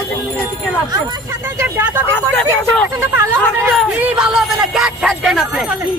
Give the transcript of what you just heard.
আমার সাথে যে বেয়াদবি করছে সেটা কিন্তু ভালো হবে না। কি ভালো হবে না? গ্যাট খাচ্ছেন আপনি।